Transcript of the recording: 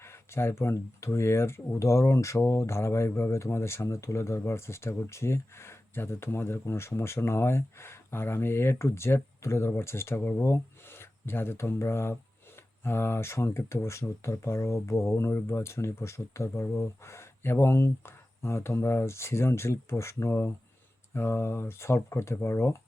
4.2 এর উদাহরণ সহ ধারাবাহিকভাবে তোমাদের সামনে তুলে ধরবার চেষ্টা করছি, যাতে তোমাদের কোনো সমস্যা না হয়। আর আমি A to Z তুলে ধরবার চেষ্টা করব, যাতে তোমরা সংক্ষিপ্ত প্রশ্নের উত্তর পারো, বহু নির্বাচনী প্রশ্ন উত্তর পারো এবং তোমরা সৃজনশীল প্রশ্ন সলভ করতে পারো।